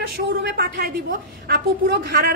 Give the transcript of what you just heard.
শোরুমে পাঠায় দিব আপু, পুরো ঘাড়ার।